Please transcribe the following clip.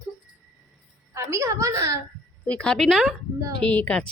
আমি খাবো না। তুই খাবি না? না। ঠিক আছে।